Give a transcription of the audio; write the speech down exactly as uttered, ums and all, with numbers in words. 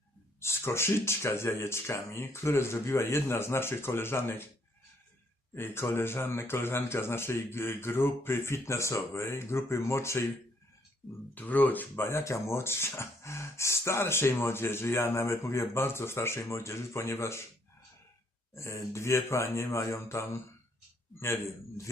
z koszyczka z jajeczkami, które zrobiła jedna z naszych koleżanek, koleżanek, koleżanka z naszej grupy fitnessowej, grupy młodszej, wróć, ba jaka młodsza, starszej młodzieży, ja nawet mówię bardzo starszej młodzieży, ponieważ dwie panie mają tam, nie wiem, dwie.